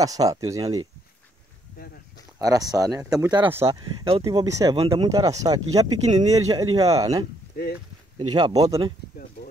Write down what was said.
Araçá, tiozinho ali. Araçá, né? Tá muito araçá. Eu estive observando, tá muito araçá aqui. Já pequenininho ele já, né? É. Ele já bota, né? Já bota.